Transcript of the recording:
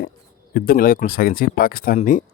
యుద్ధం ఇలాగే కొనసాగించి పాకిస్తాన్ని.